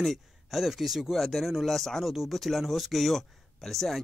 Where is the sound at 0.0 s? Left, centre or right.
Centre.